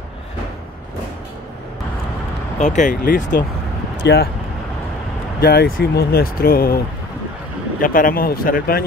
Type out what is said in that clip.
Ok, listo. Ya hicimos nuestro... Ya paramos a usar el baño.